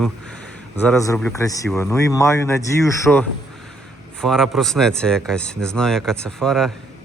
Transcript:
Зараз зроблю красиво. Ну і маю надію, що фара проснеться якась. Не знаю, яка це фара.